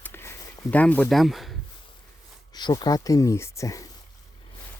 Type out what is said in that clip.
Йдемо, будемо шукати місце.